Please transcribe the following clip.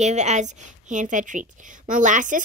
Give as hand-fed treats. Molasses.